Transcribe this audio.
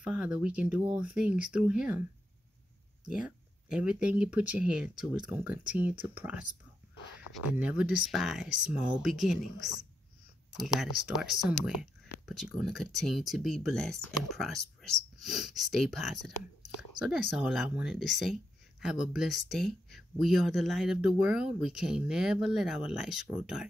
Father, we can do all things through him. Yep. Everything you put your hand to is going to continue to prosper. And never despise small beginnings. You got to start somewhere, but you're going to continue to be blessed and prosperous. Stay positive. So that's all I wanted to say. Have a blessed day. We are the light of the world. We can't never let our lights grow dark.